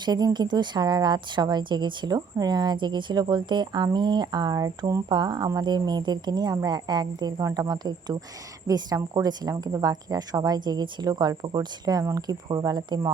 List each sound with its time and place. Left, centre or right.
0.0 s a woman's voice: right
5.0 s a woman's voice: right